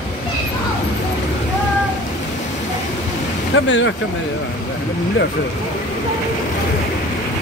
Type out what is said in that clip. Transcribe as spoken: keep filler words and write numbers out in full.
كمل كمل مليح.